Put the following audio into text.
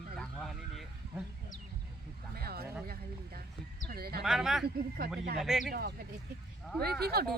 ไม่เอาหนูอยากให้พี่ลีได้เขาจะได้ดัง มามา เขาจะได้ เบรกนี่ ดอกกันดิ เฮ้ยพี่เขาดู